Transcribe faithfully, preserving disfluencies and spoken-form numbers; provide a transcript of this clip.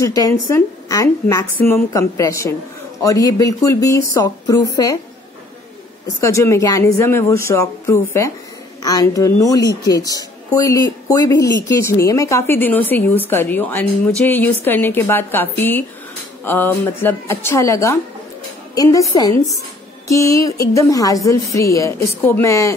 Retention and maximum compression. और ये बिल्कुल भी शॉक प्रूफ है, इसका जो मैकेनिज्म है वो शॉक प्रूफ है and no leakage, कोई कोई भी लीकेज नहीं है। मैं काफी दिनों से यूज कर रही हूँ एंड मुझे यूज करने के बाद काफी आ, मतलब अच्छा लगा, in the sense कि एकदम हैजल फ्री है। इसको मैं।